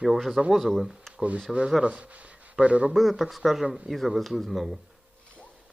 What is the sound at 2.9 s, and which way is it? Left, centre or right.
Speech, centre.